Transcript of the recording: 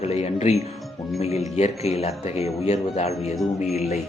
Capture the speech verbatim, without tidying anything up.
அன்றி உண்மையில் இயற்கையில் அத்தகைய உயர்வு தாழ்வு எதுவுமே இல்லை.